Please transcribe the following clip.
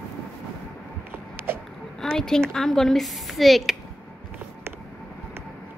I think I'm gonna be sick.